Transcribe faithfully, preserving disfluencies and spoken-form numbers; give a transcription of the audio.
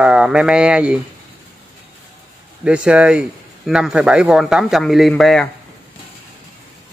Me me gì đê xê năm phẩy bảy vôn tám trăm mi li am pe.